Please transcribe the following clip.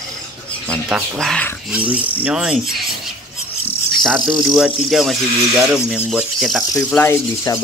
Mantap lah, gurih nyoy. 1, 2, 3 masih bulu jarum yang buat cetak free fly bisa.